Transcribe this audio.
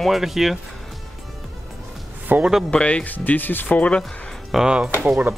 Somewhere here for the brakes. This is for the